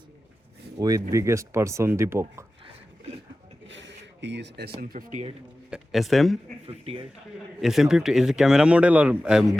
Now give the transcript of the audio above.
With biggest person Deepak. He is SM58. SM 58. SM50 is camera model or?